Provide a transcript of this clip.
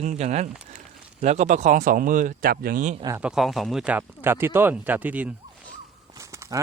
อย่างนั้น แล้วก็ประคองสองมือจับอย่างนี้ประคองสองมือจับจับที่ต้นจับที่ดิน